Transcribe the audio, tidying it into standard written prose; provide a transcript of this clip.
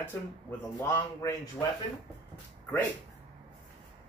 With a long-range weapon, great.